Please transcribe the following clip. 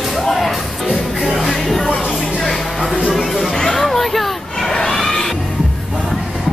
Oh my god.